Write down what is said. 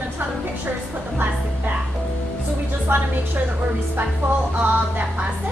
A ton of pictures, put the plastic back. So we just want to make sure that we're respectful of that plastic.